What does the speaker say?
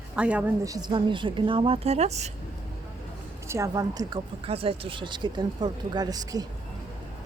A ja będę się z Wami żegnała teraz. Chciałam Wam tylko pokazać troszeczkę ten portugalski.